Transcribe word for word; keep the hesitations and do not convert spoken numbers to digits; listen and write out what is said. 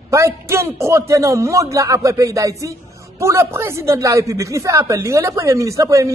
Pas aucun côté dans le monde là après pays d'Haïti, pour le président de la République, il fait appel, il le premier ministre, le premier ministre.